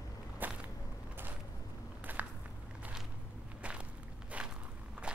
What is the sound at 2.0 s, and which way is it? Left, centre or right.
Walk, right.